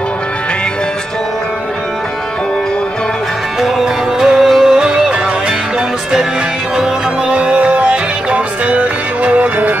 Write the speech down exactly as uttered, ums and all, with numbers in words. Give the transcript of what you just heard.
Ain't gonna study war no more. I ain't gonna study war no more. I ain't gonna study war no.